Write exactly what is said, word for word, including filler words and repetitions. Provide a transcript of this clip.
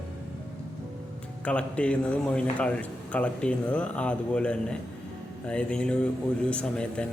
Collect ചെയ്യുന്നത്, മൊയിനെ collect ചെയ്യുന്നത് അതുപോലെ തന്നെ ഏതെങ്കിലും ഒരു സമയത്ത് തന്നെ.